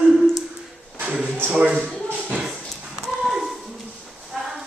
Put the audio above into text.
Brilliant time.